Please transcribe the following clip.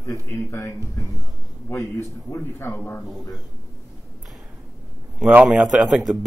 If anything, and what you used to, what have you kind of learned a little bit? Well, I mean, I think the